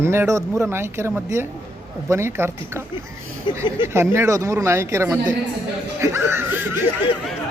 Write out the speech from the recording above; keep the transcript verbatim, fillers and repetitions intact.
ಹನ್ನೆರಡು ಹದಿಮೂರು ನಾಯಕಿಯರ ಮಧ್ಯೆ ಒಬ್ಬನೇ ಕಾರ್ತಿಕ. ಹನ್ನೆರಡು ಹದಿಮೂರು ನಾಯಕಿಯರ ಮಧ್ಯೆ.